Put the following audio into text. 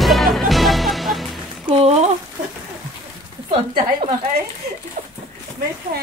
กู สนใจไหม ไม่แพ